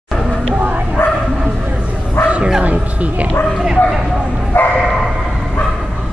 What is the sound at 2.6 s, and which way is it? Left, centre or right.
Speech, right.